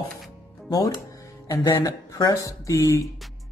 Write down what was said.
Off mode, and then press the